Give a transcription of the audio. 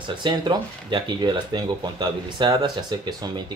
Al centro, ya aquí yo ya las tengo contabilizadas, ya sé que son 24.